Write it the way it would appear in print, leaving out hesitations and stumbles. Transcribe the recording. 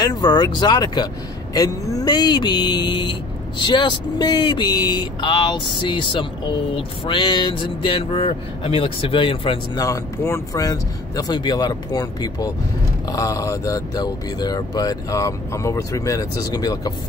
Denver Exxxotica. And maybe, just maybe, I'll see some old friends in Denver. I mean, like civilian friends, non-porn friends. Definitely be a lot of porn people that will be there. But I'm over 3 minutes. This is going to be like a